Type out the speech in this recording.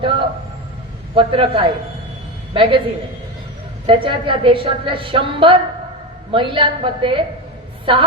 पत्रक आहे, मॅगझिन आहे, त्याच्यात या देशातल्या 100 महिलांमध्ये 6.